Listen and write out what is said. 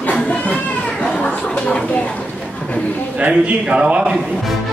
ဒိုင်လူကြီးဂါရဝပြု။